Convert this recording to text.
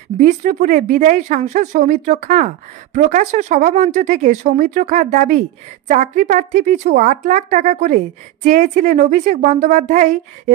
বিষ্ণুপুরে বিদায়ী সাংসদ সৌমিত্র খাঁ। প্রকাশ্য সভামঞ্চ থেকে সৌমিত্র খাঁর দাবি, চাকরি প্রার্থী পিছু 8 লাখ টাকা করে চেয়েছিলেন অভিষেক বন্দ্যোপাধ্যায়।